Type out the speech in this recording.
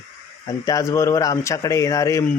आणि त्याचबरोबर आमच्याकडे येणारे.